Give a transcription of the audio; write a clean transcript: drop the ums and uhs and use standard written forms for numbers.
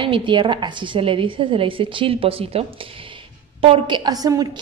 En mi tierra así se le dice chilpocito, porque hace